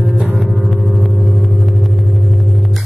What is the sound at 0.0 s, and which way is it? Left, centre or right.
Music, centre.